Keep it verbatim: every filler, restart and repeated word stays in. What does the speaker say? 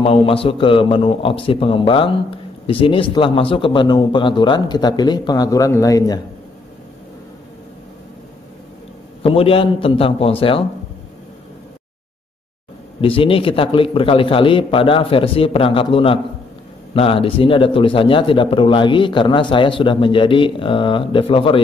Mau masuk ke menu opsi pengembang. Di sini setelah masuk ke menu pengaturan, kita pilih pengaturan lainnya. Kemudian tentang ponsel. Di sini kita klik berkali-kali pada versi perangkat lunak. Nah, di sini ada tulisannya tidak perlu lagi karena saya sudah menjadi uh, developer.